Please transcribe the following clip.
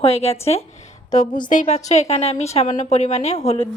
হয়ে গেছে। তো বুঝতেই পারছো এখানে আমি সামান্য পরিমাণে হলুদ।